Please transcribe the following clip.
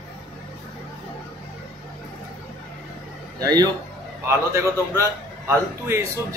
যাই হোক, ভালো থেকো তোমরা। ফালতু এইসব।